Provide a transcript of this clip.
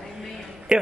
If